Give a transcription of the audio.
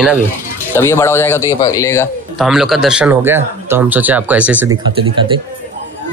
ना भी अब ये बड़ा हो जाएगा तो ये लेगा। तो हम लोग का दर्शन हो गया, तो हम सोचे आपको ऐसे ऐसे दिखाते दिखाते।